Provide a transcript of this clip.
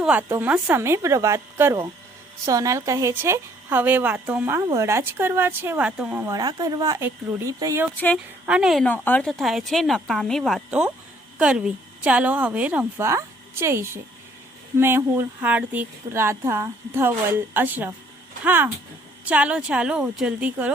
વાતોમાં સમય બરબાદ કરવો. સોનલ કહે છે, હવે વાતોમાં વડા જ કરવા છે. વાતોમાં વડા કરવા એક રૂઢિપ્રયોગ છે અને એનો અર્થ થાય છે નકામી વાતો કરવી. ચાલો હવે રમવા જઈશે. મેહુલ, હાર્દિક, રાધા, ધવલ, અશરફ. હા, ચાલો ચાલો, જલ્દી કરો.